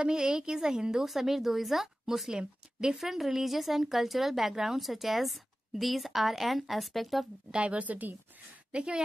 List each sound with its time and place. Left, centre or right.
0.0 s speech: centre
1.0 s speech: centre
7.5 s speech: right
8.7 s a woman's voice: right